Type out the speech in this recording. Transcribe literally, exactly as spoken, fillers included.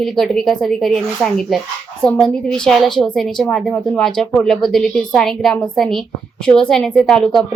गटविकास अधिकारी यांनी सांगितलंय. संबंधित विषयाला शिवसेनेच्या माध्यमातून वाचा फोडल्याबद्दल येथील स्थानिक ग्रामस्थांनी शिवसेनेचे तालुका.